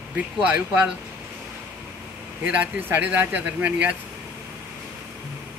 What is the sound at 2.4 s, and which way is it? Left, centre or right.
Speech, centre.